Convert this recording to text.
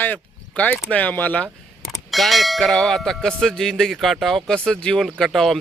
काहीच नाही आम्हाला. काय करावं आता, कसं जिंदगी काटावं, कसं जीवन कटावं.